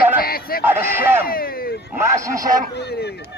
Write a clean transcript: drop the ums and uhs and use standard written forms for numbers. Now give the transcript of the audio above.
Ada Syam, masih Syam.